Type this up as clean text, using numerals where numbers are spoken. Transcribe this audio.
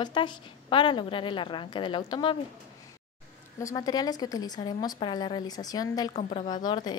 Voltaje para lograr el arranque del automóvil. Los materiales que utilizaremos para la realización del comprobador de